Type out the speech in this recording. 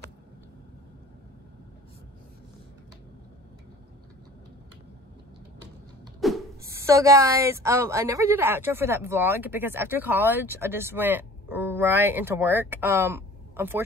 So guys, I never did an outro for that vlog because after college, I just went right into work. Unfortunately,